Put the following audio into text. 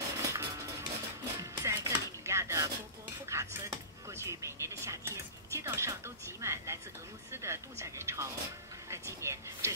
在克里米亚的波波夫卡村，过去每年的夏天，街道上都挤满来自俄罗斯的度假人潮，但今年这。